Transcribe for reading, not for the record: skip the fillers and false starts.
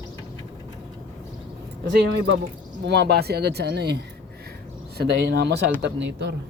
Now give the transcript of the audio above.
Kasi yung iba bumabase agad sa ano eh, sa dynamo, sa alternator.